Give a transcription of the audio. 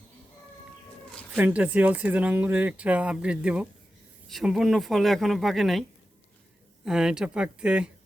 Fantasy all season আঙ্গুরের একটা update দেব। সম্পূর্ণ ফল এখনও পাকে নাই, এটা পাকতে।